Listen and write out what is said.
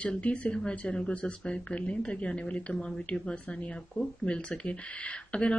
जल्दी से हमारे चैनल को सब्सक्राइब कर लें ताकि आने वाली तमाम वीडियो बआसानी आपको मिल सके। अगर।